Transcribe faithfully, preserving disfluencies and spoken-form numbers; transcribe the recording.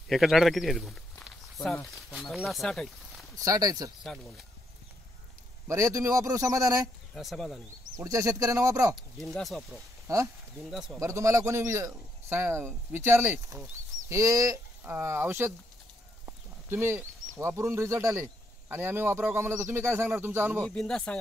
एका झाडाला किती आहेत बोंड? साठ, पन्नास साठ आहेत. साठ आहेत सर. साठ बोंड. बरं, हे तुम्ही वापरून समाधान आहे? हा, समाधान आहे. पुढच्या शेतकऱ्यांना वापराव? बिंदास वापरो. हा. बिंदास वापरो. बरं, तुम्हाला कोणी वि- सा- विचारले हो. हे अं, औषध तुम्ही वापरून रिझल्ट आले आणि आम्ही वापराव का म्हणलं तर तुम्ही काय सांगणार तुमचा अनुभव? मी बिंदास सांगा.